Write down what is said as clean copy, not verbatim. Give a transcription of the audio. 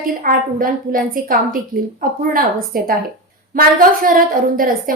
8 उड्डाण पुलांचे काम देखील अपूर्ण अवस्थेत आहे. माणगाव शहरात अरुंद रस्त्या.